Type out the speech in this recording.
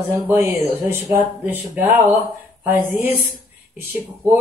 Fazendo banheiro. Eu enxugar, enxugar, ó, faz isso, estica o corpo.